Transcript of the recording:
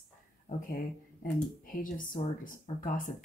Okay, and Page of Swords or gossip.